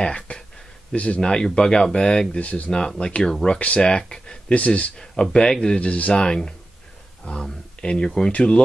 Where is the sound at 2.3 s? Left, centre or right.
Left.